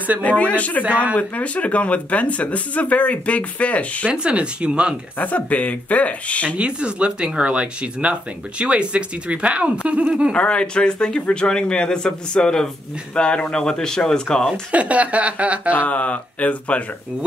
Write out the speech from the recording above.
Maybe I should have gone with Benson. This is a very big fish. Benson is humongous. That's a big fish. And he's just lifting her like she's nothing, but she weighs 63 pounds. All right, Trace, thank you for joining me on this episode of, I don't know what this show is called. It was a pleasure.